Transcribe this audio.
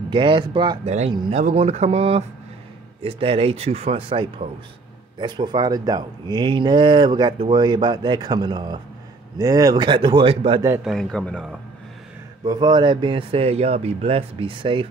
Gas block that ain't never going to come off, it's that A2 front sight post. That's without a doubt. You ain't never got to worry about that coming off. Never got to worry about that thing coming off. But with all that being said, y'all be blessed, be safe.